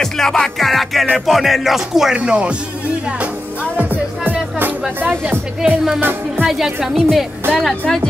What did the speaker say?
Es la vaca la que le ponen los cuernos. Mira, ahora se sabe hasta mis batallas. Se cree el mamasijaya que a mí me da la talla.